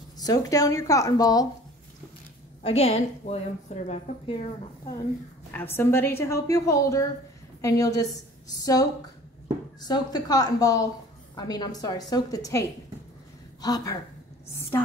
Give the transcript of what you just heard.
Soak down your cotton ball. Again, William, put her back up here, we're not done. Have somebody to help you hold her, and you'll just soak the cotton ball. I mean, I'm sorry, soak the tape. Hopper, stop.